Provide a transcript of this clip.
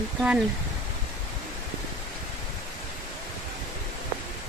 Kan.